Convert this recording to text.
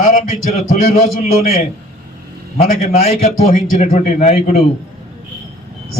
ప్రారంభించిన తొలి రోజుల్లోనే మనకి నాయకత్వం వహించినటువంటి నాయకుడు.